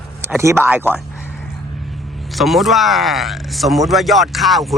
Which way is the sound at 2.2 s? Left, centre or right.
Centre.